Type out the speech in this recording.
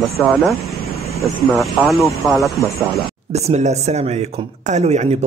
مسألة اسمها آلو بالك مسألة. بسم الله، السلام عليكم. آلو يعني.